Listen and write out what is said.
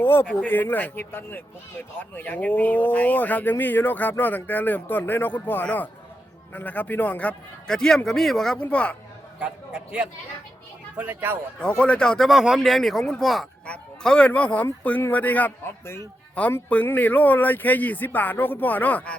ปลูกเองเลย คลิปตอนมือปลูกมือถอนมือยัง โอ้ ยังมีอยู่ไทย ครับยังมีอยู่เนาะครับเนาะตั้งแต่เริ่มต้นเลยเนาะคุณพ่อเนาะนั่นแหละครับพี่น้องครับกระเทียมก็มีบ่ครับคุณพ่อ กระเทียมคนละเจ้า อ๋อคนละเจ้าแต่ว่าหอมแดงนี่ของคุณพ่อ ครับผม เขาเอิ้นว่าหอมปึงมาดิครับ หอมปึง หอมปึงนี่โลละแค่20 บาทเนาะคุณพ่อเนาะ ครับ